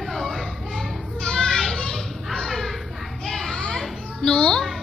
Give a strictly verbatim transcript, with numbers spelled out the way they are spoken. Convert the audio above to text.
No.